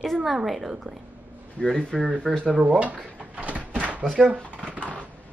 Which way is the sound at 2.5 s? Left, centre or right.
Right.